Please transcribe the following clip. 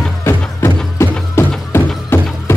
(no speech)